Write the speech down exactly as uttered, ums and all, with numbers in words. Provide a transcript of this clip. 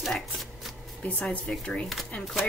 Besides victory and clarity.